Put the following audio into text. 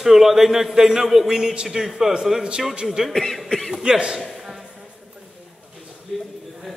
Feel like they know what we need to do first. I know the children do. Yes.